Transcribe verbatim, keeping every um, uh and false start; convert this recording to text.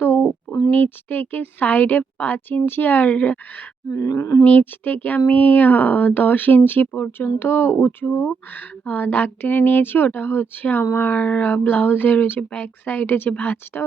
তো নিচ থেকে সাইডে পাঁচ ইঞ্চি আর নিচ থেকে আমি দশ ইঞ্চি পর্যন্ত উঁচু দাগ টেনে নিয়েছি। ওটা হচ্ছে আমার ব্লাউজের ওই যে ব্যাক সাইডে যে ভাঁজটা।